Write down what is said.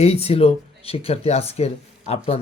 এই ছিল শিক্ষার্থী আজকের আপনাদের।